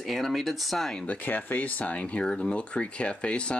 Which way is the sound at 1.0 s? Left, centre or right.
Left.